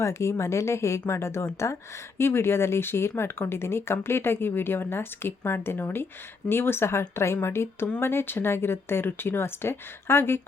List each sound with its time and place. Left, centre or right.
0.0 s speech: left